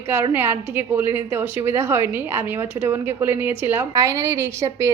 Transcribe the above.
কারণে আন্টিকে কোলে নিতে অসুবিধা হয়নি, আমি আমার ছোট বোনকে কোলে নিয়েছিলাম। ফাইনালি রিক্সা পেয়ে।